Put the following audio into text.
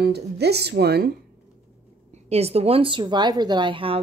And this one is the one survivor that I have.